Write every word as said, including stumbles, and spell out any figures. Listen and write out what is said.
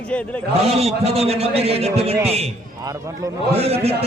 డ్రాలో పదవ నెంబర్ అయినటువంటి ఆరు గంటలు. గోరుకుంట.